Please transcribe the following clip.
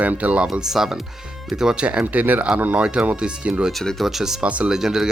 M10 level 7। দেখতে পাচ্ছ M10-এর আরও 9টার মতো স্কিন রয়েছে। দেখতে পাচ্ছ স্পাসের লেজেন্ডারি।